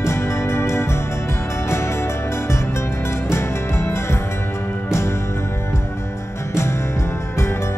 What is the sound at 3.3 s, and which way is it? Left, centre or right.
Music, left.